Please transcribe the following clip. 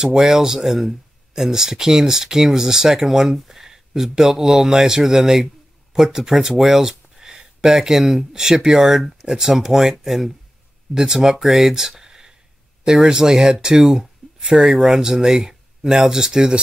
Of Wales and the Stikine. The Stikine was the second one. It was built a little nicer. Then they put the Prince of Wales back in shipyard at some point and did some upgrades. They originally had two ferry runs, and they now just do the